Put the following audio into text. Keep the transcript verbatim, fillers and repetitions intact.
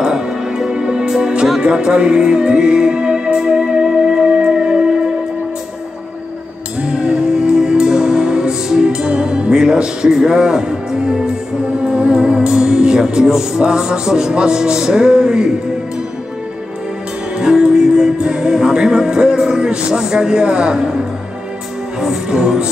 Και εγκαταλείπει. Μίλα σιγά, γιατί ο θάνατος μας ξέρει. Να μην με παίρνεις αγκαλιά.